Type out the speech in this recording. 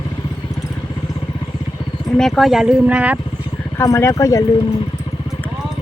แม่ก็อย่าลืมนะครับ เข้ามาแล้วก็อย่าลืม